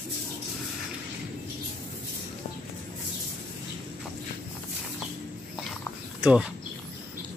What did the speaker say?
Tuh.